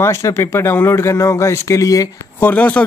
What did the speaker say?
Master paper download करना होगा इसके लिए। और दोस्तों।